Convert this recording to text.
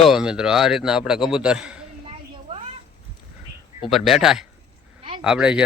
તો મિત્રો, આ રીતના આપણા કબૂતર ઉપર બેઠા. આપણે જે.